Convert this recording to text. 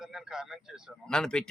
నేను కామెంట్ చేశాను. నన్ను పెట్టి.